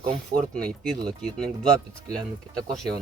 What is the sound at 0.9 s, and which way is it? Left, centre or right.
Speech, centre.